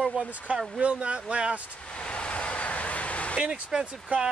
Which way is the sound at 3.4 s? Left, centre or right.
Right.